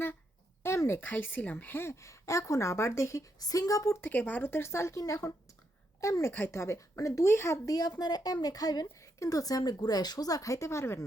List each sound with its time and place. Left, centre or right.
0.6 s a sound: left
1.0 s speech: left
1.9 s speech: left
3.4 s speech: left
4.0 s a woman's voice: left
7.7 s a woman's voice: left
9.1 s speech: left